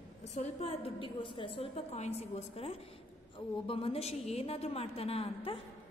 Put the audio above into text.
ಸ್ವಲ್ಪ ದುಡ್ಡಿಗೋಸ್ಕರ, ಸ್ವಲ್ಪ ಕಾಯಿನ್ಸಿಗೋಸ್ಕರ ಒಬ್ಬ ಮನುಷ್ಯ ಏನಾದರೂ ಮಾಡ್ತಾನ ಅಂತ.